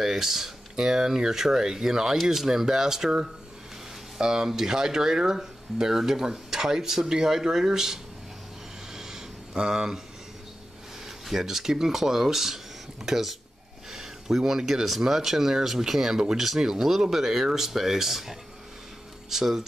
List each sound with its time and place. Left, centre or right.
0.0 s speech: centre
8.9 s a sound: centre
9.5 s speech: centre
11.1 s speech: centre